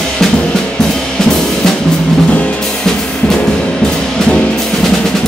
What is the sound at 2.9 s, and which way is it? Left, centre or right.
Drum kit, centre.